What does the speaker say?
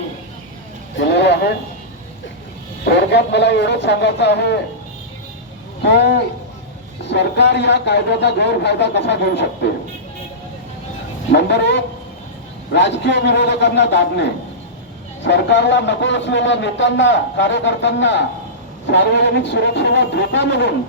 केलेले आहे. थोडक्यात मला एवढंच सांगायचं आहे की सरकार या कायद्याचा गैरफायदा कसा घेऊ शकते. नंबर 1, राजकीय विरोधकांना दाबणे. सरकारला नको असलेल्या नेत्यांना, कार्यकर्त्यांना सार्वजनिक सुरक्षेला धोका म्हणून.